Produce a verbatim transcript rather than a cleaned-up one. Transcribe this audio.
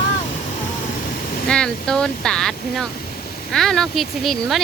น้ำโตนตาดพี่น้อง อ้าวน้องคิดสิลินบ่?